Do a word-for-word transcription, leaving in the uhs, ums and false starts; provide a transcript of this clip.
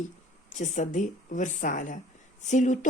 Чи сади Версаля. Ціль у